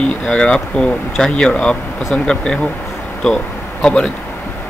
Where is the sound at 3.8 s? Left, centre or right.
Centre.